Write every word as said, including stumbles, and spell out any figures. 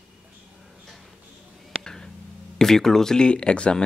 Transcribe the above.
If you closely examine